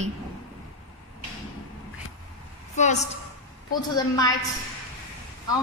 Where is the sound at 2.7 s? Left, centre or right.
Left.